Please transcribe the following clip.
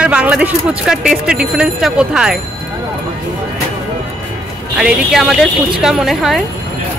আর বাংলাদেশি ফুচকার টেস্টের ডিফারেন্সটা কোথায়? আর এদিকে আমাদের ফুচকা মনে হয়।